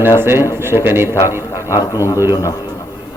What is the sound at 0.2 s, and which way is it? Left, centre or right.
Speech, right.